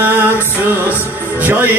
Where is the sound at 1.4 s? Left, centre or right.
Right.